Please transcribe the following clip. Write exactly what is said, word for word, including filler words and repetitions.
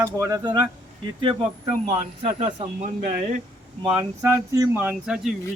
गोडाचा ना, इथे फक्त माणसाचा संबंध आहे, माणसाची माणसाची.